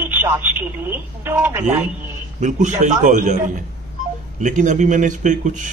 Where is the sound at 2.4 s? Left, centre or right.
Right.